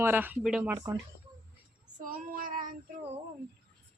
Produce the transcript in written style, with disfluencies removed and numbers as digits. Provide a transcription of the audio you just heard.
ವಾರ ಬಿಡು ಮಾಡ್ಕೊಂಡು. ಸೋಮವಾರ ಅಂತೂ.